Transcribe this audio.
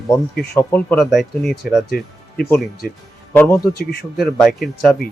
বন্ধকে সফল করার দায়িত্ব নিয়েছে রাজ্যের ট্রিপল ইঞ্জিন। কর্মরত চিকিৎসকদের বাইকের চাবি।